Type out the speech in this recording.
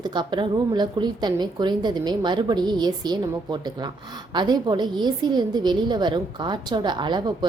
அதுக்கப்புறம் ரூமில் குளிர்தன்மை குறைந்ததுமே மறுபடியும் ஏசியை நம்ம போட்டுக்கலாம். அதே போல் ஏசியிலிருந்து வெளியில் வரும் காற்றோட அளவை.